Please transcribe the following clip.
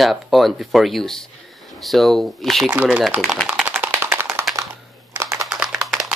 Tap on before use. So, i-shake muna natin to.